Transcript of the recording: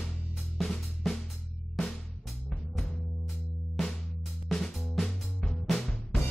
(no speech)